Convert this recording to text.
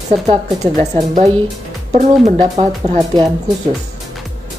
Serta kecerdasan bayi perlu mendapat perhatian khusus.